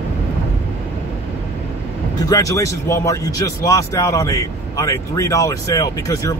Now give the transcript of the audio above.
Congratulations, Walmart. You just lost out on a $3 sale because your